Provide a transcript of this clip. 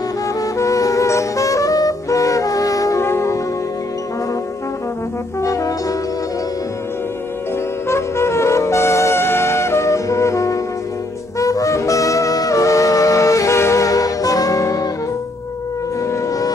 (no speech)